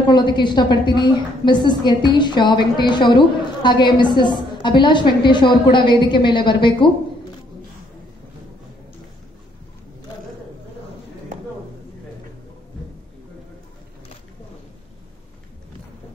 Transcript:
ಕೊಳ್ಳೋದಕ್ಕೆ ಇಷ್ಟಪಡ್ತೀನಿ ಮಿಸ್ಸಸ್ ಯತೀಶ್ ವೆಂಕಟೇಶ್ ಅವರು ಹಾಗೆ ಮಿಸ್ಸಸ್ ಅಭಿಲಾಷ್ ವೆಂಕಟೇಶ್ ಅವರು ಕೂಡ ವೇದಿಕೆ ಮೇಲೆ ಬರಬೇಕು.